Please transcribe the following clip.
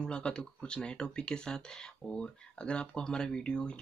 मुलाकात होगी कुछ नए टॉपिक के साथ। और अगर आपको हमारा वीडियो।